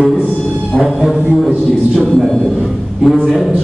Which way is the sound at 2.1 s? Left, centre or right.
Centre.